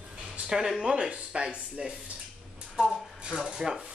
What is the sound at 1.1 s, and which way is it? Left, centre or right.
Speech, right.